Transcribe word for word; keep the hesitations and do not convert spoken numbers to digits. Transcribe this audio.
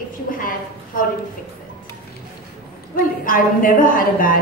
If you have, how did you fix it? Well, I've never had a bad